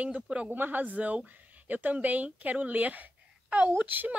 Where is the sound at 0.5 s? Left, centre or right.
Right.